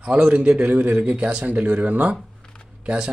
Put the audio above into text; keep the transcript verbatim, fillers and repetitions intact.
All over India delivery இருக்குது. Cash on delivery வேணுன்னா cash.